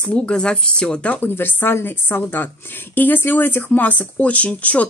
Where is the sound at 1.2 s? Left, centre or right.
Left.